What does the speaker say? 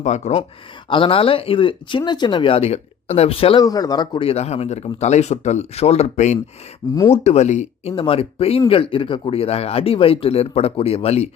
பார்க்குறோம். அதனால் இது சின்ன சின்ன வியாதிகள், அந்த செலவுகள் வரக்கூடியதாக அமைந்திருக்கும். தலை சுற்றல், ஷோல்டர் பெயின், மூட்டு வலி, இந்த மாதிரி பெயின்கள் இருக்கக்கூடியதாக, அடி வயிற்றில் ஏற்படக்கூடிய வலி.